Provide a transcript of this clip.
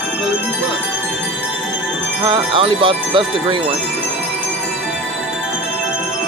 Huh? I only bought the green one.